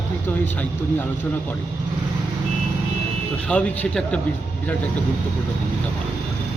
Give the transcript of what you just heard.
হয়ে সাহিত্য নিয়ে আলোচনা করে, তো স্বাভাবিক সেটা একটা বিরাট একটা গুরুত্বপূর্ণ ভূমিকা পালন করে।